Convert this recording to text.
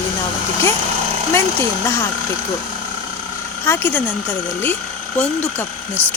ನಾವು ಅದಕ್ಕೆ ಮೆಂತೆಯನ್ನು ಹಾಕಬೇಕು. ಹಾಕಿದ ನಂತರದಲ್ಲಿ 1 ಕಪ್ನಷ್ಟು.